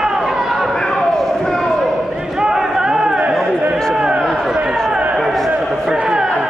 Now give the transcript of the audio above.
Nobody thinks about me for a t-shirt. For the first year.